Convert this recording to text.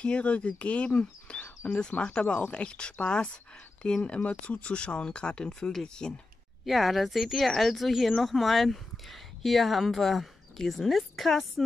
Tiere gegeben und es macht aber auch echt Spaß, denen immer zuzuschauen, gerade den Vögelchen. Ja, da seht ihr also hier nochmal, hier haben wir diesen Nistkasten.